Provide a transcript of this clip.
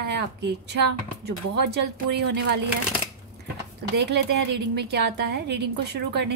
है आपकी इच्छा जो बहुत जल्द पूरी होने वाली है। तो देख लेते हैं रीडिंग में क्या आता है। रीडिंग को शुरू करने